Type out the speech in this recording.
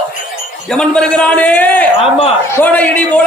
யமன் வருகிறானே. ஆமா. கோடை இடி போல.